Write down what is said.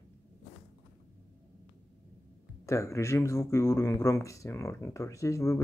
Так, режим звука и уровень громкости можно тоже здесь выбрать.